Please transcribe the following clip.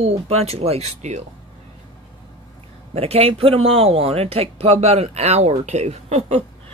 Bunch of lace still. But I can't put them all on. It'll take probably about an hour or two.